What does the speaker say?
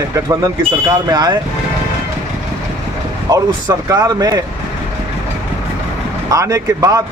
गठबंधन की सरकार में आए और उस सरकार में आने के बाद।